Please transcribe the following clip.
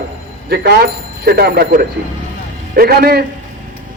যে কাজ সেটা আমরা করেছি। এখানে।